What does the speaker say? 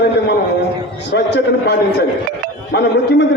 అంటే మనం స్వచ్ఛతను పాటించాలి. మన ముఖ్యమంత్రి.